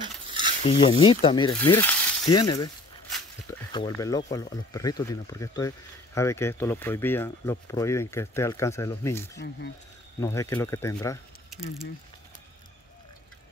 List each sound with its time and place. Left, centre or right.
0.3 s a sound: centre
0.7 s speech: centre
3.7 s speech: centre